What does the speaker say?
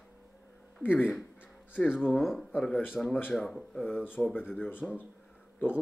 Gibi. Siz bunu arkadaşlarınla sohbet ediyorsunuz. 9.